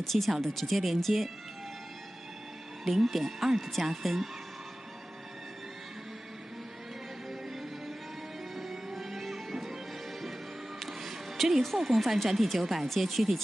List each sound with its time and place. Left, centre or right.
0.0 s speech: centre
2.8 s speech: centre
8.5 s music: centre
10.8 s music: centre
11.6 s speech: centre